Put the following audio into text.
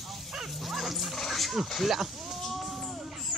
លាក់។